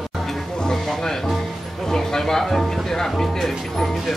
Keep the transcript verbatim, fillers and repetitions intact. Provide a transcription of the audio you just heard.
กินพวกของของไงผู้สงสัยว่าไอ้พิเศษห้ามพิเศษพิเศษพิเศษ。